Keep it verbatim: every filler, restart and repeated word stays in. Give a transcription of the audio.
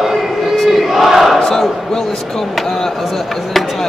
Excellent. So, will this come uh, as, a, as an entire